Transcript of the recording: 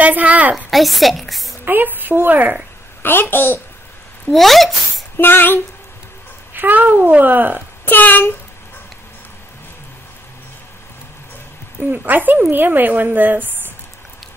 Guys have? I have 6. I have 4. I have 8. What? 9. How? 10. I think Mia might win this.